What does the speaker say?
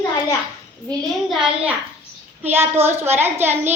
झाल्या. या थोर स्वराज्यांनी.